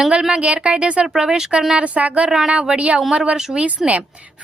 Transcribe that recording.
જંગલમાં ગેરકાયદેસર પ્રવેશ કરનાર સાગર રાણા વડિયા, ઉંમર વર્ષ 20ને.